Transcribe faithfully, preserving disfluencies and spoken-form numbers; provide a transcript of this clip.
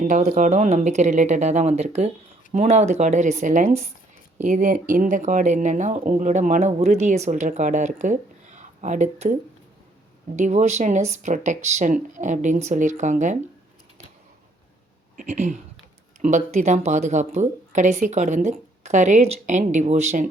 ரெண்டாவது கார்டும் நம்பிக்கை ரிலேட்டடாக தான் வந்திருக்கு. மூணாவது கார்டு ரெசிலன்ஸ். இது இந்த கார்டு என்னென்னா உங்களோட மன உறுதியை சொல்கிற கார்டாக இருக்குது. அடுத்து devotion is protection அப்படின்னு சொல்லியிருக்காங்க. பக்தி தான் பாதுகாப்பு. கடைசி கார்டு வந்து courage and devotion.